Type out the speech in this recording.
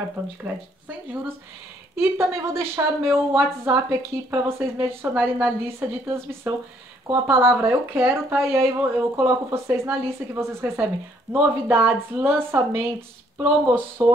Cartão de crédito sem juros. E também vou deixar meu WhatsApp aqui para vocês me adicionarem na lista de transmissão com a palavra eu quero, tá? E aí eu coloco vocês na lista que vocês recebem novidades, lançamentos, promoções.